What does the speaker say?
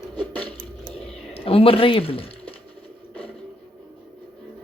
Умри, блін.